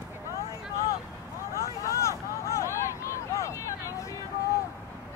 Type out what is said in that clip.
Volleyball! Volleyball!